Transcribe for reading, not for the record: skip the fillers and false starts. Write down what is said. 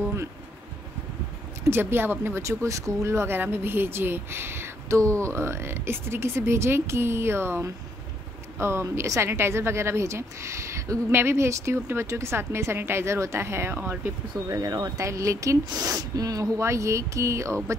जब भी आप अपने बच्चों को स्कूल वगैरह में भेजें तो इस तरीके से भेजें कि सैनिटाइज़र वगैरह भेजें। मैं भी भेजती हूँ अपने बच्चों के साथ में, सैनिटाइज़र होता है और पेपर सोप वगैरह होता है। लेकिन हुआ ये कि।